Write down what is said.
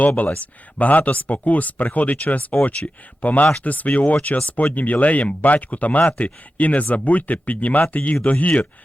Сподобалась. Багато спокус приходить через очі. Помажте свої очі Господнім єлеєм, батьку та мати, і не забудьте піднімати їх до гір.